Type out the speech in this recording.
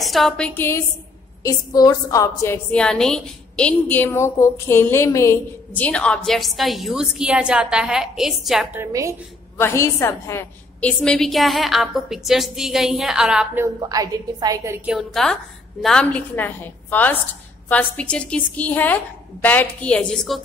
Next topic is sports objects, यानी इन गेमों को खेलने में जिन ऑब्जेक्ट्स का यूज किया जाता है इस चैप्टर में वही सब है। इसमें भी क्या है, आपको पिक्चर्स दी गई हैं और आपने उनको आइडेंटिफाई करके उनका नाम लिखना है। फर्स्ट पिक्चर किसकी है? बैट की है, जिसको